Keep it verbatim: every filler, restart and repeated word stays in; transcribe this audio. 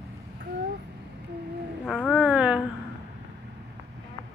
Ah.